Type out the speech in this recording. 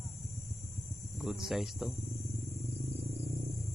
Good size to.